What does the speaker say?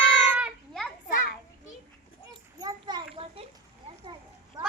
Yes, sir. Yes, sir. Got it. Yes, sir.